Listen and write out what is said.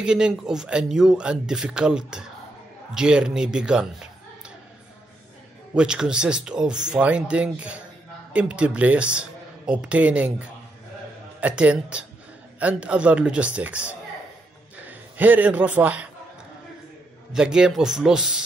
Beginning of a new and difficult journey began, which consists of finding empty place, obtaining a tent, and other logistics. Here in Rafah, the game of loss.